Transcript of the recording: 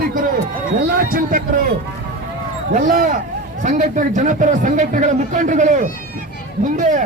ಎಲ್ಲಾ ಚಿಂತಕರು, ಎಲ್ಲ ಸಂಘಟನೆ, ಜನಪರ ಸಂಘಟನೆಗಳ ಮುಖಂಡರುಗಳು ಮುಂದೆ.